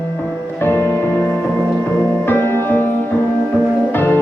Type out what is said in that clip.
(no speech)